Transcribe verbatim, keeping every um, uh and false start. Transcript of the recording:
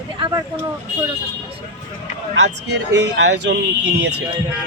যদি আবার কোনো স্বৈরশাসক আসে। আজকের এই আয়োজন কি নিয়েছিল?